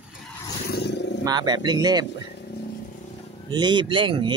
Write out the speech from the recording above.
มาแบบเร่งรีบ รีบเร่ง